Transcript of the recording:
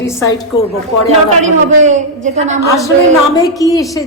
Decide করব পরে। Lottery হবে, যেটা নাম আসলে নামে কি এসে।